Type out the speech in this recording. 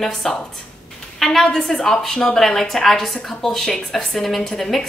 Of salt. And now this is optional, but I like to add just a couple shakes of cinnamon to the mix.